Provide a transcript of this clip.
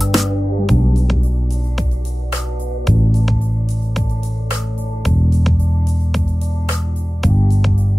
(no speech)